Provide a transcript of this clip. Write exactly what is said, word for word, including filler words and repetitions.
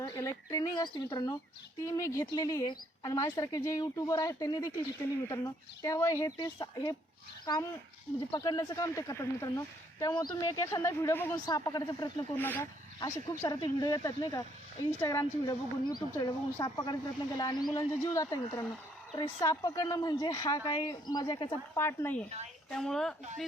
याला एक ट्रेनिंग असते मित्रांनो, ती मी घेतलेली आहे आणि माझ्यासारखे जे यूट्यूबर आहेत त्यांनी देखील घेतलेली आहे मित्रांनो. त्यामुळे हे ते सा- हे काम म्हणजे पकडण्याचं काम ते करतात मित्रांनो. त्यामुळे तुम्ही एक एखादा व्हिडिओ बघून साप पकडायचा प्रयत्न करू नका. असे खूप सारे ते व्हिडिओ येतात नाही का, इंस्टाग्रामचे व्हिडिओ बघून, यूट्यूबचे व्हिडिओ बघून साप पकडायचा प्रयत्न केला आणि मुलांचा जीव जात आहे मित्रांनो. तर हे साप पकडणं म्हणजे हा काही मजाकाचा पार्ट नाही आहे. त्यामुळं प्लीज.